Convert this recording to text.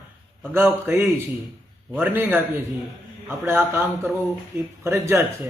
અગાઉ કહીએ છીએ, વોર્નિંગ આપીએ છીએ. આપણે આ કામ કરવું એ ફરજિયાત છે.